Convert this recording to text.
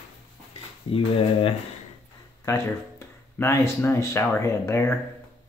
You got your nice, nice shower head there.